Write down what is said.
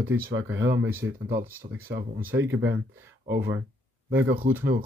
Iets waar ik er heel mee zit en dat is dat ik zelf onzeker ben over: ben ik al goed genoeg?